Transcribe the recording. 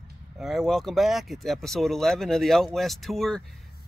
All right, welcome back. It's episode 11 of the Out West Tour.